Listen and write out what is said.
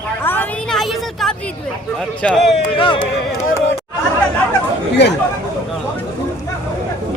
আগামী দিনে ISL cup জিতবে। আচ্ছা। ঠিক আছে।